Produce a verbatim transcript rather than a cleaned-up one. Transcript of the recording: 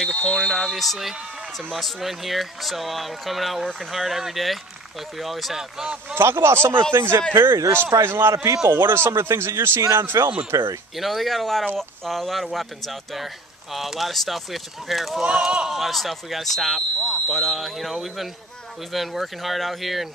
Big opponent, obviously. It's a must-win here, so uh, we're coming out working hard every day, like we always have been. Talk about some of the things that Perry, they're surprising a lot of people. What are some of the things that you're seeing on film with Perry? You know, they got a lot of uh, a lot of weapons out there. Uh, a lot of stuff we have to prepare for. A lot of stuff we got to stop. But uh, you know, we've been we've been working hard out here and.